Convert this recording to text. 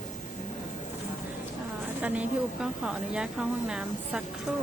ตอนนี้พี่อุ๊บก็ขออนุญาตเข้าห้องน้ำสักครู่